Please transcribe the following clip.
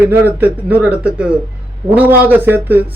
இன்னொரு இடத்துக்கு உணவாக சேர்த்து.